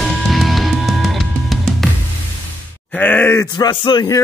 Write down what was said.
Hey, it's Wrestling here.